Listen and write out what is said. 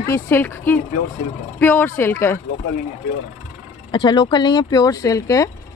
की सिल्क की pure silk है। प्योर सिल्क है, लोकल नहीं है, प्योर है। अच्छा, लोकल नहीं है, प्योर सिल्क है।